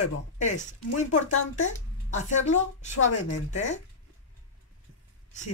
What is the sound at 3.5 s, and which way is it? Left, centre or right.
Speech, centre.